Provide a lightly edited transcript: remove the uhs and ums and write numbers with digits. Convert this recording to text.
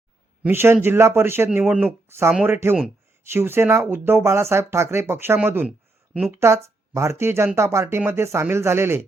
Mission जिल्हा परिषद निवडणूक सामोरे ठेवून शिवसेना उद्धव बाळासाहेब ठाकरे पक्षामधून नुकताच भारतीय जनता पार्टीमध्ये सामील झालेले.